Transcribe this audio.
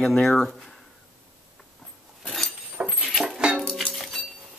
In there.